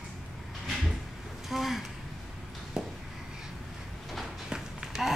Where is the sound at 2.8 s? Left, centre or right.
Centre.